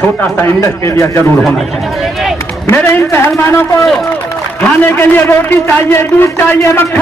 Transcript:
छोटा सा industry area जरूर होना चाहिए। मेरे इन पहलवानों को खाने के लिए रोटी चाहिए, दूध चाहिए, मक्खन।